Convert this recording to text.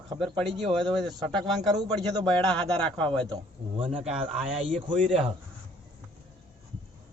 ખબર પડી ગઈ હોય તો હવે સટકવાન કરવું પડશે, તો બૈડા હાદા રાખવા હોય તો. ઓને કે આયા એ ખોઈ રહ્યા.